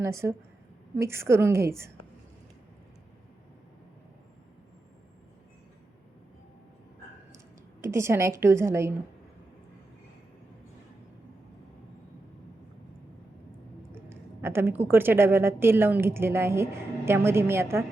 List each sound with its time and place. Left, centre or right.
0.0 s a woman's voice: centre
7.3 s a woman's voice: centre
13.9 s a woman's voice: centre